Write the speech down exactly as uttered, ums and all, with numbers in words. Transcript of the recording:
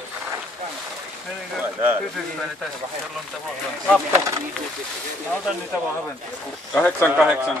Kahdeksan kahdeksan.